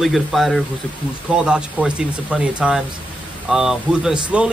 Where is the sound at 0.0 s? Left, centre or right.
Centre.